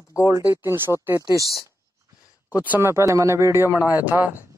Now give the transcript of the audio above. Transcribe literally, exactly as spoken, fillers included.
गोल्डी तीन सौ तैतीस। कुछ समय पहले मैंने वीडियो बनाया था।